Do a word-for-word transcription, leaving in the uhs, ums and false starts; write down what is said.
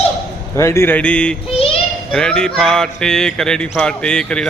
Ready, ready, ready for take, ready for take.